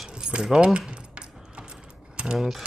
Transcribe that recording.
Put it on and